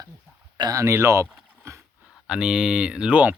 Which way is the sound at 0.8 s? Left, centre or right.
Right.